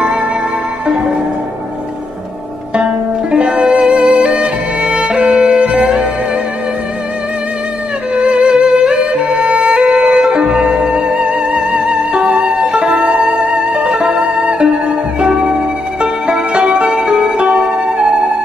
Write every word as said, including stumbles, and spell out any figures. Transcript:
(no speech)